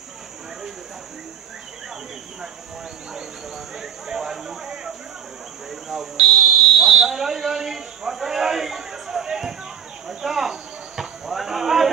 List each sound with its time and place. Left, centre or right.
3.7 s a sound: centre
6.1 s buzzer: centre
10.0 s cricket: centre